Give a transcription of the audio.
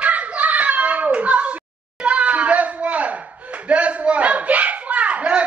Oh, shit. See, that's why. That's why. No, that's why.